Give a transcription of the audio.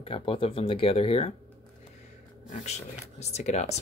Got both of them together here. Actually, let's take it out.